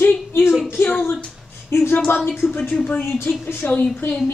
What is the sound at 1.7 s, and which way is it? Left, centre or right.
A woman's voice, left.